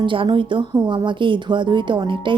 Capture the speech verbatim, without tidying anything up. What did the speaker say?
জানোই তো, ও আমাকে এই ধোয়াধুয়িতে অনেকটাই।